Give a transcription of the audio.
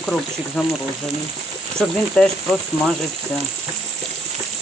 Кропчик заморожений, щоб він теж просмажився.